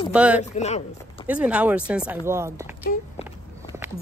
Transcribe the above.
But it's been hours. It's been hours since I vlogged.